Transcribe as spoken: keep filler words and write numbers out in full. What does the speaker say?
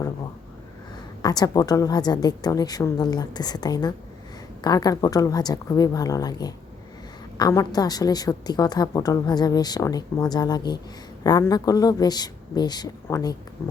করব। আচ্ছা, পটল ভাজা দেখতে অনেক সুন্দর লাগতেছে, তাই না? কার কার পটল ভাজা খুবই ভালো লাগে? আমার তো আসলে সত্যি কথা পটল ভাজা বেশ অনেক মজা লাগে, রান্না করলেও বেশ বেশ অনেক।